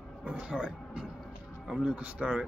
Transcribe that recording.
Hi, I'm Lucas Starrett.